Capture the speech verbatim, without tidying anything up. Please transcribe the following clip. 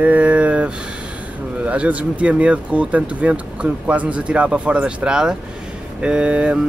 Às vezes metia medo com o tanto vento que quase nos atirava para fora da estrada.